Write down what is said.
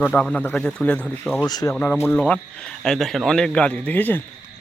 আপনাদের কাছে তুলে ধরি, অবশ্যই আপনারা মূল্যবান। এই দেখেন অনেক গাড়ি দেখেছেন।